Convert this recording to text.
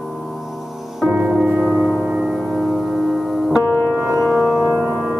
(no speech)